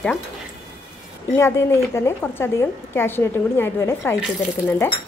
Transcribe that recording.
ഇനി അതേ നെയ്യിൽ തന്നെ കുറച്ചധികം കാഷ്യൂനട്ടും കൂടി ഞാൻ ഇതുപോലെ ഫ്രൈ ചെയ്തെടുക്കുന്നുണ്ട്.